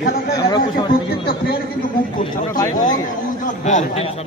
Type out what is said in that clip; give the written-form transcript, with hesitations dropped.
খেলাটায় দেখা যাচ্ছে প্রত্যেকটা প্লেয়ার কিন্তু মুভ করছে, অর্থাৎ বল উইদাউট বল।